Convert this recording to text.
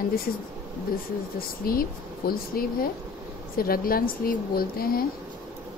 And this is the sleeve, full sleeve है, इसे रगलान sleeve बोलते हैं।